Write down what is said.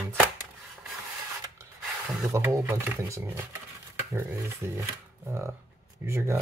Comes with a whole bunch of things in here. Here is the user guide.